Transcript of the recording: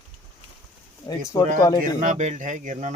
Export quality. गिरना belt है, गिरना।